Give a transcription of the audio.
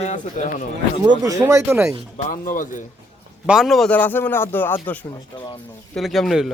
মুরব্বী সময় তো নাই। 52 বাজে। 52 বাজার আছে মানে 8-10 মিনিট। তাহলে কেমন হইলো?